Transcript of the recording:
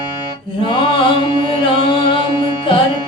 Ram Ram کر۔